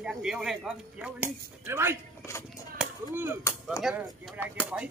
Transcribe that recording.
เกี่ยวเลยก่อนเกี่ยวนี่ ไป เกี่ยวได้เกี่ยวไป.